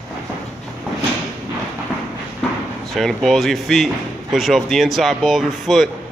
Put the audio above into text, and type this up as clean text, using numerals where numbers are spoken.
Stand on the balls of your feet, push off the inside ball of your foot.